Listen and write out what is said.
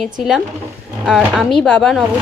নিয়েছিলাম। আর আমি বাবান।